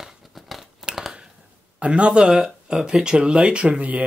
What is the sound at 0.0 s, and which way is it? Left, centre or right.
Crumpling, centre.